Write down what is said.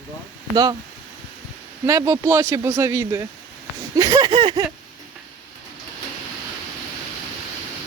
Да? Да. Небо плаче, бо завідує.